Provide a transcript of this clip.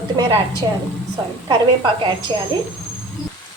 కొత్తిమీర యాడ్ చేయాలి, సారీ కరివేపాకు యాడ్ చేయాలి.